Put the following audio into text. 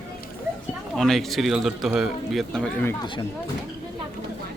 অনেক সিরিয়াল ধরতে হয় ভিয়েতনামের ইমিগ্রেশন।